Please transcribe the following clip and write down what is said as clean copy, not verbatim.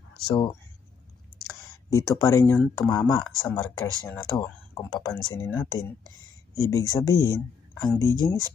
So, dito pa rin yung tumama sa markers nyo na to. Kung papansinin natin, ibig sabihin, ang digging